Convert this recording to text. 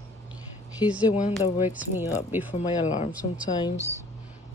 He's the one that wakes me up before my alarm sometimes.